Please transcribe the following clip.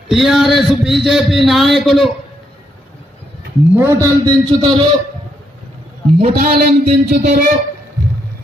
TRS BJP నాయకులు మూటలు దించుతారు, ముఠాలను దించుతారు.